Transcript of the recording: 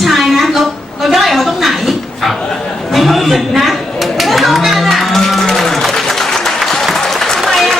ชายนะเราด้อยเขาตรงไหน ครับ ในความรู้สึกนะไม่เท่ากันอ่ะ ทำไมอ่ะ?